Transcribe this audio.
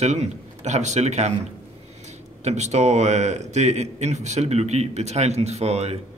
Cellen, der har vi cellekernen. Den består, det er inden for cellebiologi betegnelsen for.